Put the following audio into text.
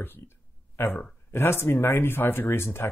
Ever. It has to be 95 degrees in Texas.